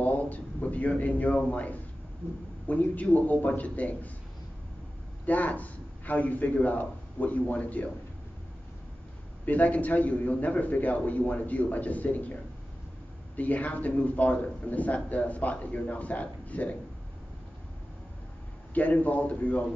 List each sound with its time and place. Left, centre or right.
0.0 s a man's voice: left
5.2 s a man's voice: left
9.5 s a man's voice: left
13.4 s a man's voice: left
18.7 s a man's voice: left